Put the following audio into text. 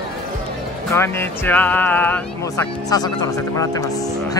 こんにちは。もう早速撮らせてもらってます。